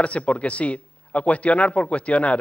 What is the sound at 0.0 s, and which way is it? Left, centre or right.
Speech, left.